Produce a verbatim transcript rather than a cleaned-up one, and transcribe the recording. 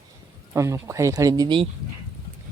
આમનું ખાલી ખાલી દીધી.